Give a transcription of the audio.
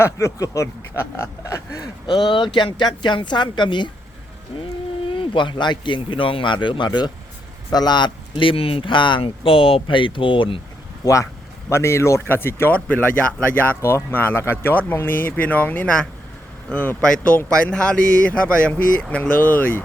ทุกคนค่ะ เออ แข่งจักรแข่งสั้นก็มี ว่าหลายเก่งพี่น้อง มาเด้อ มาเด้อ ตลาดริมทางกอไผ่โทน ว่า บัดนี้รถก็สิจอดเป็นระยะระยะก็มาแล้วก็จอดหม่องนี้พี่น้องนี่นะ เออ ไปตรงไปท่าลี ถ้าไปอย่างพี้เมืองเลย